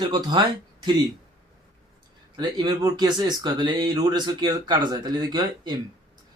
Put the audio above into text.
কত হয়? থ্রি। তাহলে এম এর উপর কি আছে? স্কোয়ার। তাহলে এই রুট স্কোয়ার কি কাটা যায়, তাহলে কি হয়? এম।